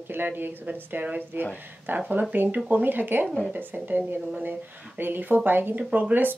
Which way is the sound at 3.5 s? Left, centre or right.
Right.